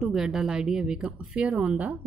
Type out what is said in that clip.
To get the Lydia Wickham affair on the.